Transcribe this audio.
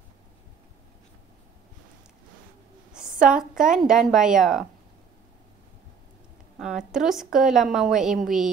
Sahkan dan bayar. Terus ke laman web Amway.